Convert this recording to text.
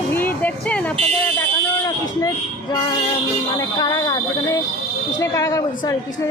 ভিড় দেখছেন আপনাদের দেখানো হলো কৃষ্ণের মানে কারাগার, যেখানে কৃষ্ণের কারাগার বলছি, সরি, কৃষ্ণের।